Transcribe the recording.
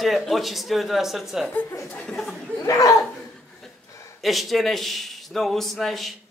Očistili tvé srdce. Ještě než znovu usneš,